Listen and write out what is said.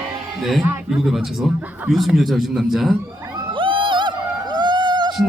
네, 이 곡에 맞춰서 요즘 여자 요즘 남자.